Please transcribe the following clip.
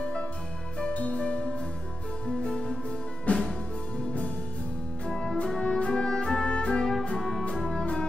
(no speech)